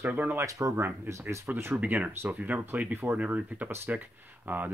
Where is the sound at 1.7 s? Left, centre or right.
Right.